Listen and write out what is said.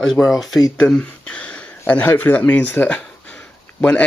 Is where I'll feed them, and hopefully that means that when